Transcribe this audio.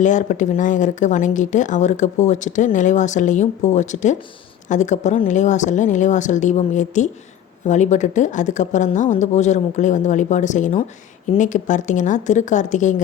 பிள்ளையார்பட்டி விநாயகருக்கு வணங்கிட்டு அவருக்கு பூ வச்சுட்டு நிலைவாசல்லையும் பூ வச்சுட்டு அதுக்கப்புறம் நிலைவாசலில் நிலைவாசல் தீபம் ஏற்றி வழிபட்டுட்டு அதுக்கப்புறம் தான் வந்து பூஜை ரூமுக்குள்ளே வந்து வழிபாடு செய்யணும். இன்றைக்கி பார்த்தீங்கன்னா திருக்கார்த்திகைங்கிற.